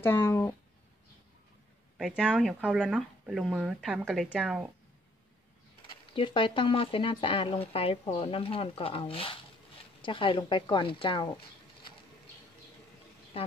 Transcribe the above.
เจ้า ไปเจ้า หิวข้าวแล้วเนาะ ไปลงมือทำกั๋นเลยเจ้า จุดไฟตั้งหม้อใส่น้ำสะอาดลงไป พอน้ำฮ้อนก็เอาจะไคร้ลงไปก่อนเจ้า ตา